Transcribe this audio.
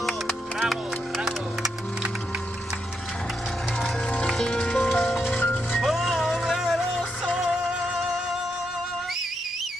Bravo, bravo.